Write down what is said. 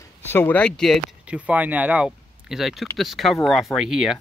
So what I did to find that out is I took this cover off right here.